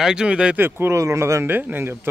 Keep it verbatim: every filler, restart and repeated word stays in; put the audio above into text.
Maximum ఇదైతే ఎక్కువ రోజులు ఉండదండి, నేను చెప్తాను.